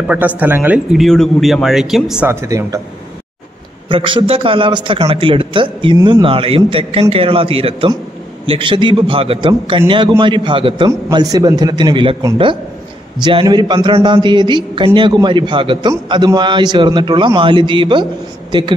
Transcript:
ഒറ്റപ്പെട്ട സ്ഥലങ്ങളിൽ ഇടിയോടുകൂടിയ മഴയ്ക്കും സാധ്യതയുണ്ട്. പ്രക്ഷുബ്ധ കാലാവസ്ഥ കണക്കിലെടുത്ത് ഇന്നും നാളെയും തെക്കൻ കേരള തീരത്തും ലക്ഷദ്വീപ് ഭാഗത്തും കന്യാകുമാരി ഭാഗത്തും മത്സ്യബന്ധനത്തിന് വിലക്കുണ്ട്. ജാനുവരി 12-ാം തീയതി കന്യാകുമാരി ഭാഗത്തും അതുമായി ചേർന്നിട്ടുള്ള മാലിദ്വീപ്, തെക്ക്